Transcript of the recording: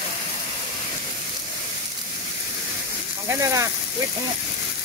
刚才那个会通。